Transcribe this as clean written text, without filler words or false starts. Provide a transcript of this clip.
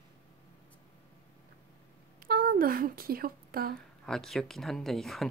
아, 너무 귀엽다. 아, 귀엽긴 한데 이건.